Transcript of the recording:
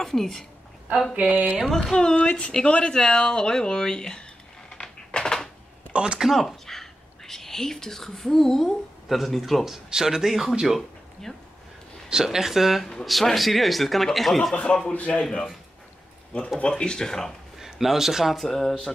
Of niet? Oké, helemaal goed. Ik hoor het wel. Hoi hoi. Oh, wat knap. Ja, maar ze heeft het gevoel dat het niet klopt. Zo, dat deed je goed, joh. Ja. Zo, echt zwaar serieus. Dat kan ik echt niet. Wat had de grap moeten zijn dan? Wat is de grap? Nou, ze gaat straks.